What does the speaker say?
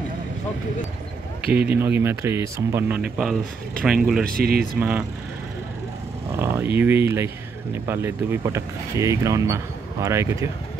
केही दिन अघि मात्रै सम्पन्न नेपाल ट्रायङ्गुलर सिरिजमा युएईलाई नेपालले दुवै पटक यही ग्राउन्डमा हराएको थियो।